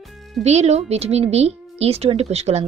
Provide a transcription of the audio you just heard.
బీర్లో vitamin B, east వంటి పుష్కలంగా.